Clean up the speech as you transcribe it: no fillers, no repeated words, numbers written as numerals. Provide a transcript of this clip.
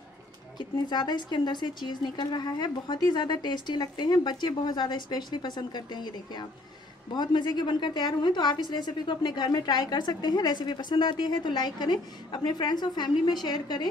कितने ज़्यादा इसके अंदर से चीज़ निकल रहा है। बहुत ही ज़्यादा टेस्टी लगते हैं, बच्चे बहुत ज़्यादा स्पेशली पसंद करते हैं। ये देखिए आप, बहुत मज़े के बनकर तैयार हुए हैं। तो आप इस रेसिपी को अपने घर में ट्राई कर सकते हैं। रेसिपी पसंद आती है तो लाइक करें, अपने फ्रेंड्स और फैमिली में शेयर करें।